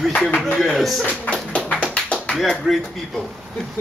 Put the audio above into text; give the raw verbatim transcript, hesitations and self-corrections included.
We have in U S. We are great people.